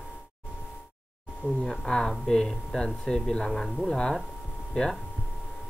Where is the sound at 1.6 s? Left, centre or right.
Centre.